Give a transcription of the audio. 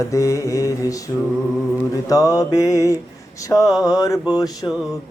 সুর, তবে সর্বশক্তি।